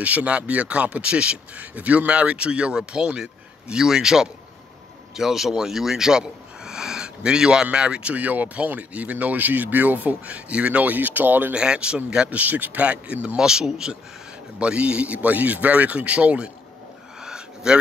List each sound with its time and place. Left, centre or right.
0.0 s speech: right
8.1 s speech: right
11.5 s speech: centre
12.3 s speech: right
13.4 s speech: centre
17.2 s a sound: centre